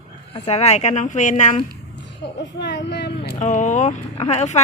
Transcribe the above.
เอาสาหร่ายกับน้องเฟนนำ ของฟ้านำ โอ้เอาให้เอาฟ